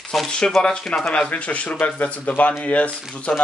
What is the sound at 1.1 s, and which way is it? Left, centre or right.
Speech, left.